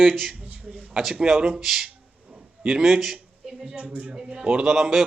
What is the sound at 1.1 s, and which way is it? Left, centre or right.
A man's voice, right.